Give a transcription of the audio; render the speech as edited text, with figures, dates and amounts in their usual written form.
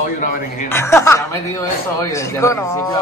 Hoy una berenjena. Se ha metido eso hoy desde el principio.